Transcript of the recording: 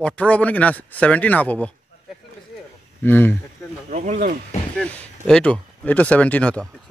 18 হ'ব নেকি না 17 হাফ হ'ব? এইটো 17 হয়তো।